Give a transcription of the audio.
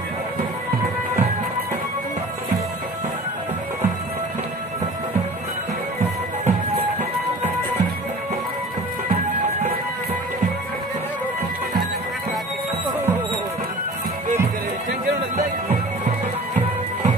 (no speech)